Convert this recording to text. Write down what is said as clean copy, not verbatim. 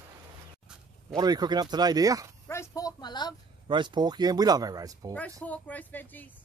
What are we cooking up today, dear? Roast pork, my love. Roast pork, yeah, we love our roast pork. Roast pork, roast veggies.